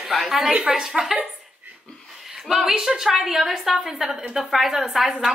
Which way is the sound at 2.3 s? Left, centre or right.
Centre.